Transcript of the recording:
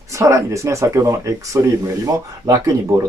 さらにですね、先ほどのエクストリームよりも楽にボールを